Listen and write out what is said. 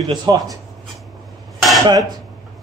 This hot. But